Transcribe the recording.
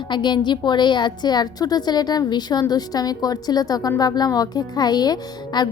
গেঞ্জি পরেই আছে। আর ছোটো ছেলেটা ভীষণ দুষ্টামি করছিল, তখন ভাবলাম ওকে খাইয়ে আর।